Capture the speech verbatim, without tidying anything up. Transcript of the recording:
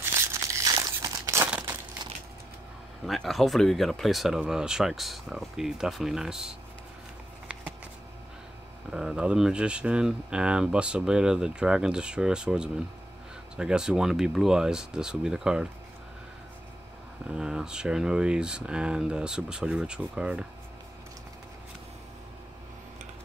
Hopefully we get a playset of uh, Strikes. That would be definitely nice. Uh, the other Magician and Buster Blader, the Dragon Destroyer Swordsman. So I guess you want to be Blue Eyes. This will be the card. Uh, Shiranui's and uh, Super Soldier Ritual card.